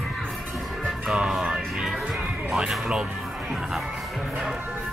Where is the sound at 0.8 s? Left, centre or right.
Centre.